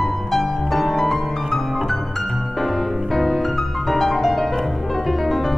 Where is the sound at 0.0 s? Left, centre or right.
Centre.